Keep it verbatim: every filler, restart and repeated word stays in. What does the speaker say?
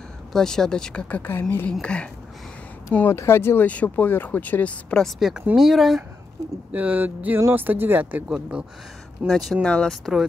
Площадочка какая миленькая. Вот, ходила еще поверху через проспект Мира. девяносто девятый год был. Начинала строиться.